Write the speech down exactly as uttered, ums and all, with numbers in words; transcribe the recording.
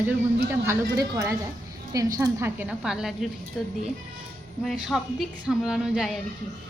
নজরবন্দিটা ভালো করে করা যায়, টেনশান থাকে না পার্লারের ভেতর দিয়ে, মানে সব দিক সামলানো যায় আর কি।